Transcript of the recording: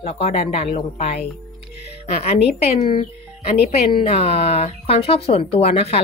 แล้วก็ดันๆลงไป อันนี้เป็น ความชอบส่วนตัวนะคะ